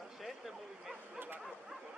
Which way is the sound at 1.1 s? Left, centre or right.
Right.